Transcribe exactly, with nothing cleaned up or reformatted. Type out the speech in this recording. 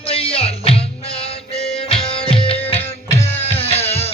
ஐயார் தன்னே நானே நன்னா.